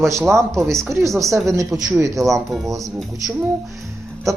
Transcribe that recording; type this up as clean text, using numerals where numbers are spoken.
Ламповий, скоріш за все, ви не почуєте лампового звуку. Чому? Та